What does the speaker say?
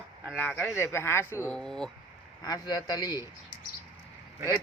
นั่นล่ะก็เลยได้ไปหาซื้อ โอ้ หาซื้อลอตเตอรี่เลย